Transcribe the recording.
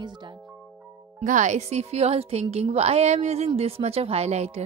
Is done. Guys, if you all thinking why I am using this much of highlighter,